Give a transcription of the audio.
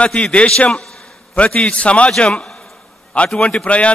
ప్రతి దేశం, ప్రతి సమాజం అటువంటి ప్రయాణం.